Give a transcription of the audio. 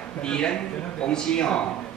伫咱公司吼。